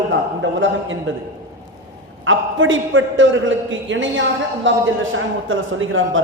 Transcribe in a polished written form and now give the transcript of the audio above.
தான் இந்த உலகம் என்பது. அப்படிப்பட்டவர்களுக்கு இணையாக அல்லாஹ் ஜல்ல ஷானஹு தஆலா சொல்லுகிறான்.